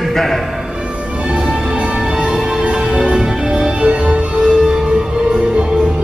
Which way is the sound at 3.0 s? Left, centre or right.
Right.